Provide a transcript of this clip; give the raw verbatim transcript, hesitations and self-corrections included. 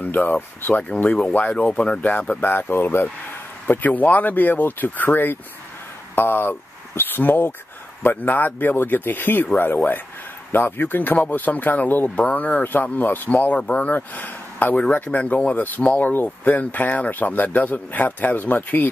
And uh, so I can leave it wide open or damp it back a little bit. But you want to be able to create uh, smoke, but not be able to get the heat right away. Now, if you can come up with some kind of little burner or something, a smaller burner, I would recommend going with a smaller little thin pan or something that doesn't have to have as much heat.